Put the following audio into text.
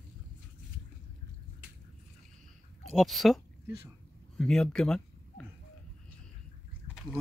없어? 있어. 몇 개만?